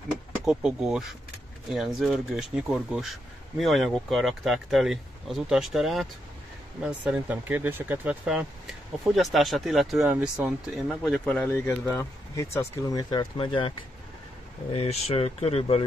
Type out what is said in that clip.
Kopogós, ilyen zörgős, nyikorgós műanyagokkal rakták teli az utasteret. Ez szerintem kérdéseket vet fel. A fogyasztását illetően viszont én meg vagyok vele elégedve, 700 kilométert megyek, és körülbelül.